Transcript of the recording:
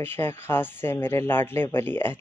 ख़ास से मेरे लाडले वली अहद।